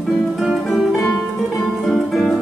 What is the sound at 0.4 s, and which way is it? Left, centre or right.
Music, centre.